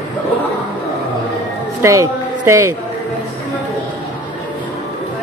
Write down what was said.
Stay, stay.